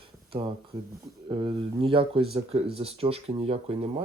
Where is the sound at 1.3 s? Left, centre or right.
Centre.